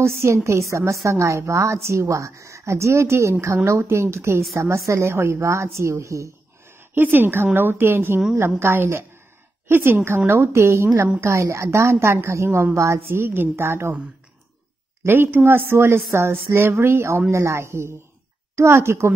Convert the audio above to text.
Sian thei sama sangai wa achiwa aje de in khangno ten ki thei sama sale hoiwa achiu hi. Hi chin khangno ten hing lamkai le hi chin khangno te hing lamkai le adan tan kha hingom wa chi ginta dom. Leitunga suale sal slavery om na lai hi. Tua ki kum.